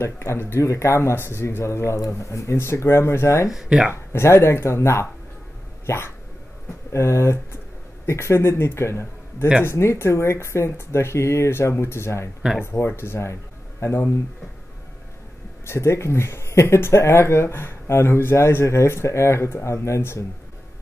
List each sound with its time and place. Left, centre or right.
0.0 s speech: left
3.4 s speech: centre
3.9 s speech: left
15.6 s speech: left